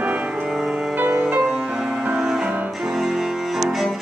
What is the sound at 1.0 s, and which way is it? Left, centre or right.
Music, right.